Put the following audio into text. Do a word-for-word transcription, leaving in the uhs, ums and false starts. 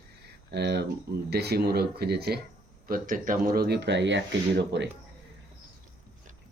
আহ, দেশি মোরগ খুঁজেছে। প্রত্যেকটা মোরগই প্রায় এক কেজির ওপরে।